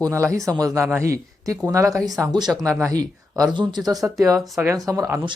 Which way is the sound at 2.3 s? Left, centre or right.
Right.